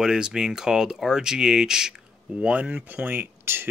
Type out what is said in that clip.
What is being called RGH 1.2.